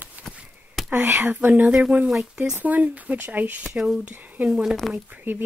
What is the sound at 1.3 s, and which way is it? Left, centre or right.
Speech, right.